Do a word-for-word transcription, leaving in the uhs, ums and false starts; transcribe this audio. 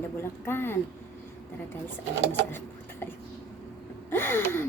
Bulacan. Tara guys, almusal po tayo.